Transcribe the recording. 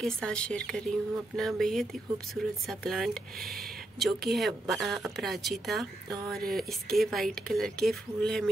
के साथ शेयर कर रही हूँ अपना बेहद ही खूबसूरत सा प्लांट जो कि है अपराजिता, और इसके वाइट कलर के फूल है।